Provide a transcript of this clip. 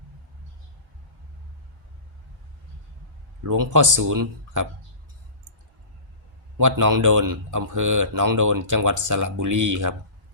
หลวงพ่อศูนย์ครับ วัดหนองโดนอำเภอหนองโดน จังหวัดสระบุรีครับ